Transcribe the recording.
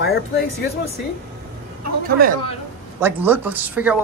Fireplace, you guys want to see? Come in. Like, look, let's figure out what.